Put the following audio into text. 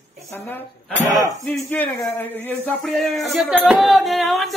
అన్నా, నీ ఇంకేనా ఏం సప్పుడు? చెప్తారు. నేను ఏమంటా?